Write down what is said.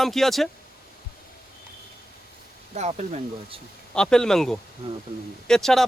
নাম কি আছে? এটা আপেল ম্যাঙ্গো আছে। Apple mango. হ্যাঁ, আপেল ম্যাঙ্গো। এছাড়া।